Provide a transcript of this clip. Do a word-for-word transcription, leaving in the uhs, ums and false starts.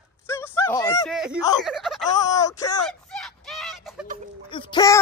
Say what's up, Cam? Oh shit! You Oh, oh, Cam. It's Cam.